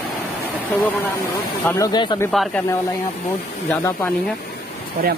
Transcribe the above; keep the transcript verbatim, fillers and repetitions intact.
हम लोग गए सभी पार करने वाला है। यहाँ पर बहुत ज़्यादा पानी है और यहाँ।